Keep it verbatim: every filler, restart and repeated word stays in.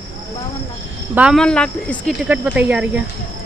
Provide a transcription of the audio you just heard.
बावन लाख इसकी टिकट बताई जा रही है।